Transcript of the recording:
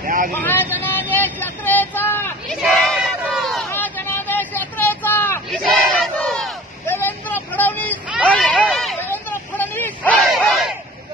महाजनादेश यात्रेचा, महाजनादेश यात्रेचा. देवेंद्र फडणवीस, देवेंद्र फडणवीस.